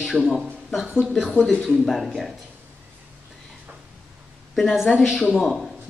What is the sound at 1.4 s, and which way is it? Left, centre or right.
Speech, centre.